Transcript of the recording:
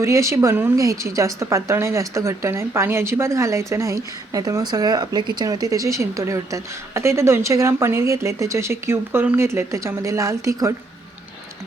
Puree अशी बनवून घ्यायची, जास्त पातळ नाही, जास्त घट्ट नाही. पाणी अजिबात घालायचं नाही, नाहीतर मग सगळं आपल्या किचनवरती त्याचे शिंतोडे उडतात. आता इथे 200 ग्राम पनीर घेतले, त्याचे असे क्यूब करून घेतले. त्याच्यामध्ये लाल तिखट,